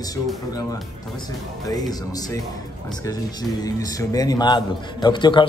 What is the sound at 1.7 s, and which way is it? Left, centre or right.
Speech, centre.